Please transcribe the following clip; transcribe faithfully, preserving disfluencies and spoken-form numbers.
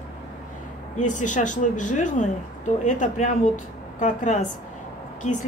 Если шашлык жирный, то это прям вот как раз. Кислый.